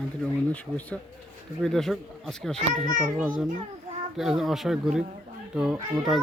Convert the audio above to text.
আন্তরিক অভিনন্দন, শুভেচ্ছা। তো প্রিয় দর্শক, আজকে আসলে কিছু কথা বলার জন্য। তো একজন অসহায় গরিব, তো আমরা তার।